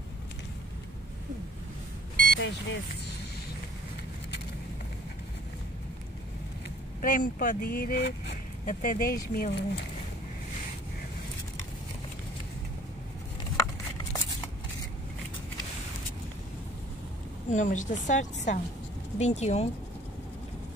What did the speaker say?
Três vezes. O prémio pode ir até 10 mil. Números da sorte são 21,